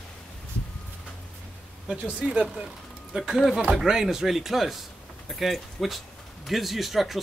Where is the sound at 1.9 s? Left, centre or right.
Right.